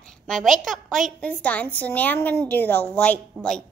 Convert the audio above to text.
My wake up light is done, so now I'm going to do the light light.